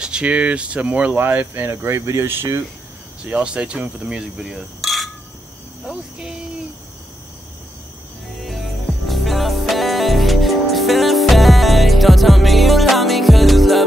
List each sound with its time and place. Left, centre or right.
0.0 s speech: centre; by 2.6 s right
3.3 s insect: centre
5.9 s cricket: centre
8.4 s music: centre